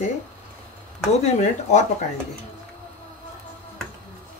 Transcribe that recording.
2-3 minute और पकाएंगे।